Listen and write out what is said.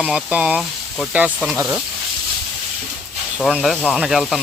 మొత్తం కొట్టేస్తున్నారు చూడండి, లోనకి వెళ్తున్నారు.